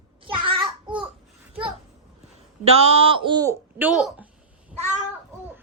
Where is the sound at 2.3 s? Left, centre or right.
Centre.